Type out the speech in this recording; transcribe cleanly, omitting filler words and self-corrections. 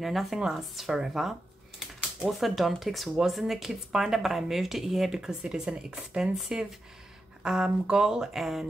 Nothing lasts forever. Orthodontics was in the kids binder, but I moved it here because it is an expensive goal, and